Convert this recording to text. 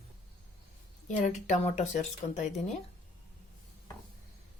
2 tomato ಸೇರಿಸ್ಕೊತಾ ಇದ್ದೀನಿ.